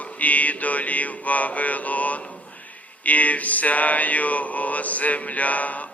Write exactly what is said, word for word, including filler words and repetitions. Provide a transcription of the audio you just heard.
Ідолів Вавилону, і вся його земля.